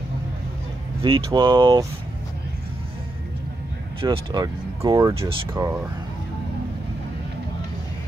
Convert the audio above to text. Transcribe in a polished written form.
V12, just a gorgeous car.